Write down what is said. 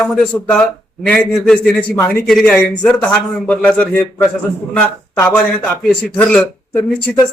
मध्ये सुद्धा न्याय निर्देश देण्याची मागणी केलेली आहे. आणि जर 10 नोव्हेंबरला जर हे प्रशासन पुन्हा ताबा देण्यात अपयशी ठरलं तर निश्चितच.